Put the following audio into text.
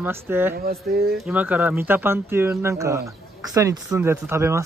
ナマステ。今からミタパンっていうなんか草に包んだやつ食べます。